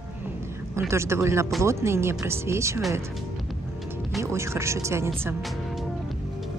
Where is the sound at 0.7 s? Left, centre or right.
Centre.